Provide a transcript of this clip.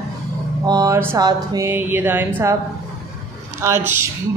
और साथ में ये दाइम साहब आज।